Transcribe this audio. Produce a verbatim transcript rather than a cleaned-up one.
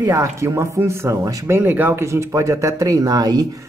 Criar aqui uma função. Acho bem legal que a gente pode até treinar aí.